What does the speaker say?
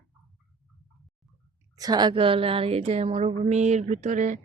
ছাগল। আর এই যে মরুভূমির ভিতরে।